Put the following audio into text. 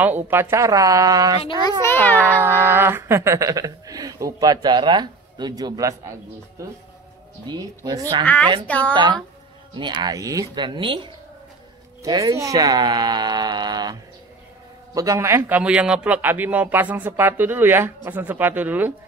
Upacara. Upacara 17 Agustus di pesantren kita. Ini Ais dan nih Keisha. Pegang nak kamu yang ngevlog. Abi mau pasang sepatu dulu ya. Pasang sepatu dulu.